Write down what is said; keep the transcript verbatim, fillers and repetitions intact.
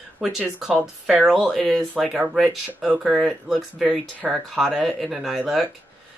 which is called Feral. It is like a rich ochre. It looks very terracotta in an eye look.